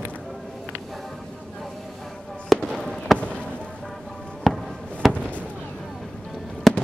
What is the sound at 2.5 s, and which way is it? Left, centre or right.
Fireworks, centre.